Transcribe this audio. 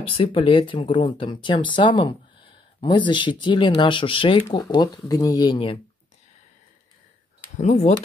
Обсыпали этим грунтом. Тем самым мы защитили нашу шейку от гниения. Ну вот.